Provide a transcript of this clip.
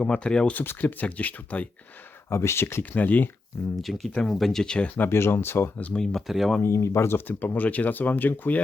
Materiału, subskrypcja gdzieś tutaj, abyście kliknęli. Dzięki temu będziecie na bieżąco z moimi materiałami i mi bardzo w tym pomożecie, za co Wam dziękuję.